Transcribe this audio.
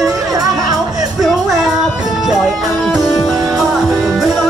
Fill up with joy and be a little.